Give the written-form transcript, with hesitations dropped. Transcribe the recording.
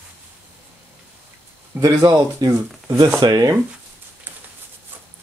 The result is the same.